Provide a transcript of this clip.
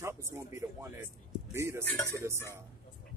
Trump is going to be the one that lead us into this.